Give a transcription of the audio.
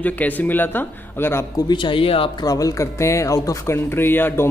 मुझे कैसे मिला था। अगर आपको भी चाहिए, आप ट्रैवल करते हैं out of country या।